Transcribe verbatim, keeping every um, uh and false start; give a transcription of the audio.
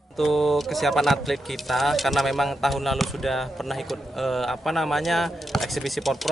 Untuk kesiapan atlet kita, karena memang tahun lalu sudah pernah ikut eh, apa namanya eksibisi Porprov.